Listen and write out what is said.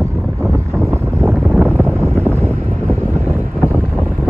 (no speech)